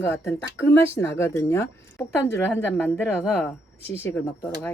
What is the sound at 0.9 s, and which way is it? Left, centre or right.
Speech, centre.